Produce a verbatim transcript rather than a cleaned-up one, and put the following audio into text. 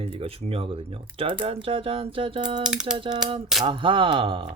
가 중요하거든요. 짜잔 짜잔 짜잔 짜잔. 아하.